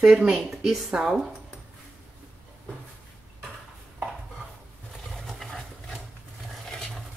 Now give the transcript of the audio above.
Fermento e sal.